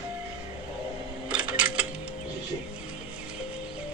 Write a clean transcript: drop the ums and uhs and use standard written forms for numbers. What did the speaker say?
Sí.